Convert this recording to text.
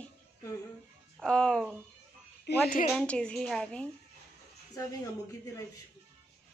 Mm-hmm. Oh, what event is he having? He's having a Mugithi live show.